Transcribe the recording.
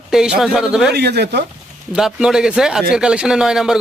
23 মাস ধরা যাবে। গেছে তো। দাঁত নড়ে গেছে। আজকের কালেকশনে 9 নাম্বার।